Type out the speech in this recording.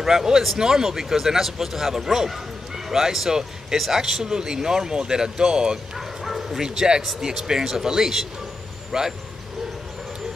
Right? Well, it's normal because they're not supposed to have a rope, right? So it's absolutely normal that a dog rejects the experience of a leash, right?